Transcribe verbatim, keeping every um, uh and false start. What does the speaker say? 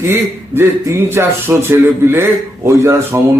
কি যে তিন চারশো ছেলে পিলে ওই যারা সমন্বয়।